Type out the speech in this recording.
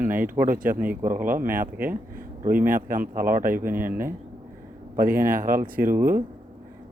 Night కూడా వచ్చేస్తున్నాయి ఈ గురకలు మేతకి. రొయ్య మేతకి అంత అలవాటు అయిపోయినాయండి. 15 ఎకరాల చెరువు.